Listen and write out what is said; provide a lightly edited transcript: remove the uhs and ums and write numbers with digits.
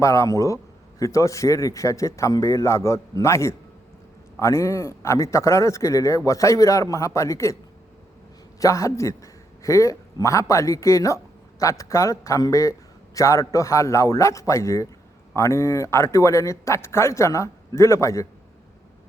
बाळामुळं इथं शेअर रिक्षाचे थांबे लागत नाहीत आणि आम्ही तक्रारच केलेली आहे. वसई विरार महापालिकेच्या हद्दीत हे महापालिकेनं तात्काळ थांबे चार्ट हा लावलाच पाहिजे आणि RTवाल्यांनी तात्काळ त्यांना दिलं पाहिजे.